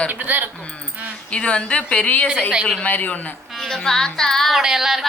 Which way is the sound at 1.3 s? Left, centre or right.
Centre.